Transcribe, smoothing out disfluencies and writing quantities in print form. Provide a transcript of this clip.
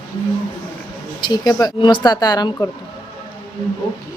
ठीक आहे, मस्त आता आराम करतो. ओके.